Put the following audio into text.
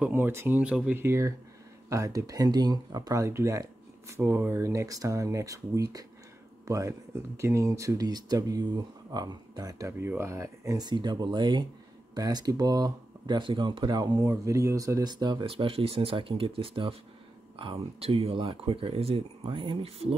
Put more teams over here, depending. I'll probably do that for next time, next week. But getting to these NCAA basketball, I'm definitely gonna put out more videos of this stuff, especially since I can get this stuff to you a lot quicker. Is it Miami, Florida?